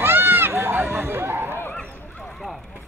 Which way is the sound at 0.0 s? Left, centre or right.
Right.